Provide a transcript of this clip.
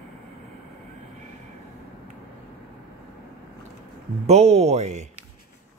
Boy.